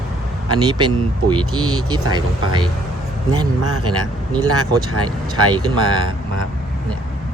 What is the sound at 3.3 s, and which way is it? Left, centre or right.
Speech, centre.